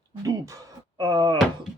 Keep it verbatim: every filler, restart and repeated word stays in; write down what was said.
Дуб. А.